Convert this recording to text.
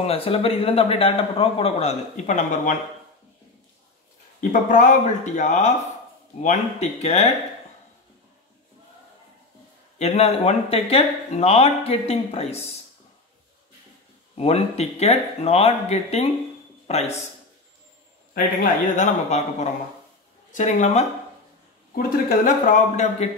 சில பேர் இதுலேருந்து அப்படியே டேரெக்டாக போட்டுருவோம், போடக்கூடாது. இப்போ நம்பர் 1, இப்போ probability of one ticket என்ன? One ticket not getting prize, one ticket not getting prize, ரைட்டுங்களா? இதுதான் நம்ம பார்க்க போகிறோம்மா. சரிங்களாம்மா? கொடுத்துருக்கிறதுல ப்ராபபிலிட்டி ஆஃப்.